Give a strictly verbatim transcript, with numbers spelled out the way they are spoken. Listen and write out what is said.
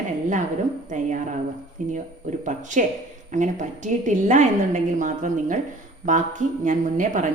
എല്ലാവരും തയ്യാറാവുക. ഇനി ഒരു പക്ഷേ അങ്ങനെ പറ്റിയിട്ടില്ല എന്നുണ്ടെങ്കിൽ മാത്രം നിങ്ങൾ ബാക്കി ഞാൻ മുന്നേ പറഞ്ഞ.